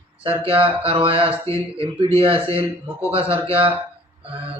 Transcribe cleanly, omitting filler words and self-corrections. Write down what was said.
सारख्या कारवाया असतील, MPDA असेल, मकोकासारख्या.